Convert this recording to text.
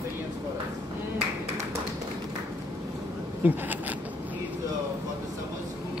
Experience for us. He is for the summer school.